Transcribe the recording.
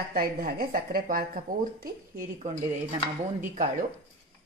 ಆಗ್ತಾ ಇದ್ದ ಹಾಗೆ ಸಕ್ಕರೆ ಪಾಕ ಪೂರ್ತಿ ಹೀರಿಕೊಂಡಿದೆ ನಮ್ಮ ಬೂಂದಿ ಕಾಳು.